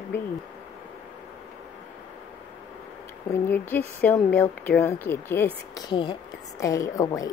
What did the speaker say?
Be. When you're just so milk drunk, you just can't stay awake.